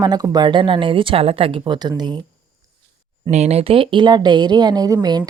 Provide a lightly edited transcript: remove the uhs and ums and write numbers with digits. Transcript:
మనకు బర్డన్ అనేది చాలా తగ్గిపోతుంది. నేనైతే ఇలా డైరీ అనేది మెయింటైన్.